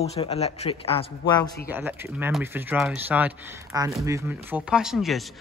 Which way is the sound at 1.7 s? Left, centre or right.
Centre.